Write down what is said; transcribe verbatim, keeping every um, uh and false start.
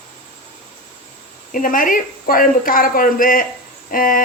இந்த மாதிரி குழம்பு, காரக்குழம்பு.